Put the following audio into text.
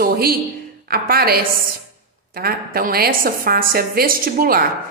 Sorri, aparece, tá? Então, essa face é vestibular.